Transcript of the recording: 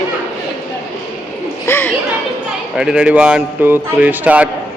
Ready ready, 1 2 3 start.